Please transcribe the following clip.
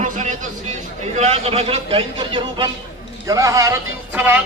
సమేత శ్రీ శ్రీనివాస భగవత్ కైంకర్య రూపం జలహారతి ఉత్సవ.